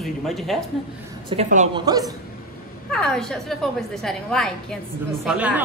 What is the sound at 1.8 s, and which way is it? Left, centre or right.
Speech, centre.